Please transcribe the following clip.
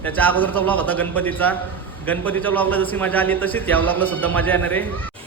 त्याच्या अगोदरचा ब्लॉग होता गणपतीचा. गणपतीच्या ब्लॉगला जशी मजा आली तशीच या ब्लॉगला सुद्धा मजा येणार आहे.